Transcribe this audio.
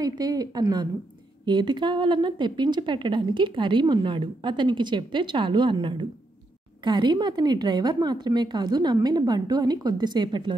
అయితే అన్నాను. ఏది కావాలన్నా తెప్పించి పెట్టడానికి కరీం ఉన్నాడు, అతనికి చెప్తే చాలు అన్నాడు. కరీం అతని డ్రైవర్ మాత్రమే కాదు, నమ్మిన బంటు అని కొద్దిసేపట్లో.